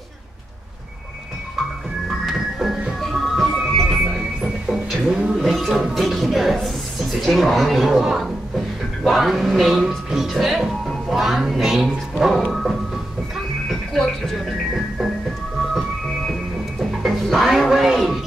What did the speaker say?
Two little dicky birds sitting on a wall. One named Peter, one named Paul. Кот идет. Fly away,